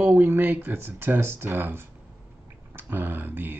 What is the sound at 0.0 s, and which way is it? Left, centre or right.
Speech, right.